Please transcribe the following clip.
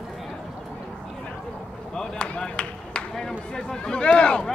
Slow down, back. Hey, number 6, let's do it. Down.